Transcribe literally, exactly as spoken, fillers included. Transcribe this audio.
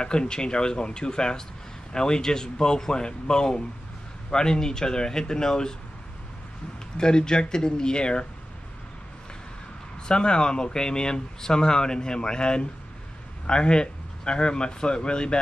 I couldn't change. I was going too fast. And we just both went boom, right into each other. I hit the nose, got ejected in the air. Somehow I'm okay, man. Somehow I didn't hit my head. I hit, I hurt my foot really bad.